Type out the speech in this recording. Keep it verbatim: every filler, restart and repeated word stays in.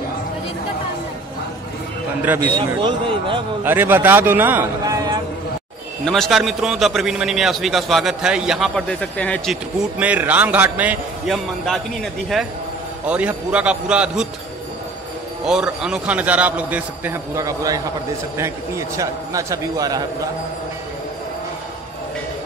पंद्रह बीस मिनट। अरे बता दो ना। नमस्कार मित्रों, the Praveen money में आप सभी का स्वागत है। यहाँ पर देख सकते हैं चित्रकूट में रामघाट में यह मंदाकिनी नदी है और यह पूरा का पूरा अद्भुत और अनोखा नज़ारा आप लोग देख सकते हैं। पूरा का पूरा यहाँ पर देख सकते हैं कितनी अच्छा कितना अच्छा व्यू आ रहा है पूरा।